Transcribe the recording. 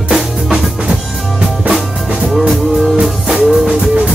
More wood for the